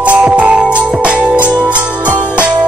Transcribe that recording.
(no speech)